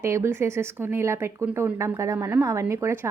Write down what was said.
Tables వేసేసుకుని ఇలా పెట్టుకుంటూ ఉంటాం కదా మనం, అవన్నీ కూడా.